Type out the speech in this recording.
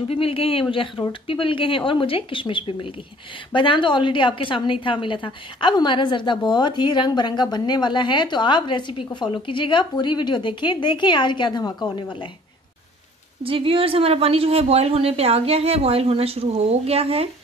भी मिल गए हैं, मुझे अखरोट भी मिल गए हैं और मुझे किशमिश भी मिल गई है। बादाम तो ऑलरेडी आपके सामने ही था, मिला था। अब हमारा जर्दा बहुत ही रंग बिरंगा बनने वाला है, तो आप रेसिपी को फॉलो कीजिएगा, पूरी वीडियो देखें, देखें आज क्या धमाका होने वाला है। जी व्यूअर्स, हमारा पानी जो है बॉयल होने पे आ गया है, बॉयल होना शुरू हो गया है।